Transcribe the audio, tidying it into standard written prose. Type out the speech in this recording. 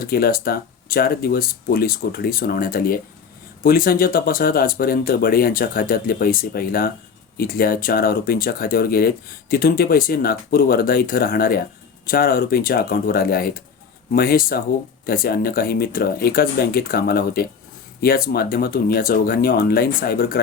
केलं असता 4 दिवस पोलीस कोठडी सुनावण्यात आली आहे. पोलिसांच्या तपासात आजपर्यंत बडे यांच्या खात्यातले पैसे पहिला इथल्या चार आरोपींच्या खात्यावर गेलेत. तिथून ते पैसे नागपूर, वर्धा इथं राहणाऱ्या चार आरोपींच्या अकाउंटवर आले आहेत. महेश साहू, त्याचे अन्य काही मित्र एकाच बँकेत कामाला होते. याच माध्यमातून या चौघांनी ऑनलाईन सायबर.